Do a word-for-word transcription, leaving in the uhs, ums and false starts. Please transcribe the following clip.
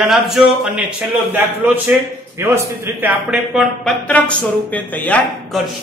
આપજો અને છેલ્લો દાખલો છે, વ્યવસ્થિત રીતે આપણે પણ પત્રક સ્વરૂપે તૈયાર કરશું.